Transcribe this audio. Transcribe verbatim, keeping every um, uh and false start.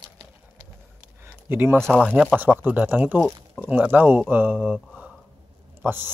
Jadi masalahnya pas waktu datang itu nggak tahu, eh, pas.